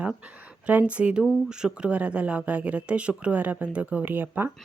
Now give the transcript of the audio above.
Friends, ಇದು ಶುಕ್ರವಾರದ log ಆಗಿರುತ್ತೆ. ಶುಕ್ರವಾರ ಬಂದು ಗೌರಿ ಹಬ್ಬ.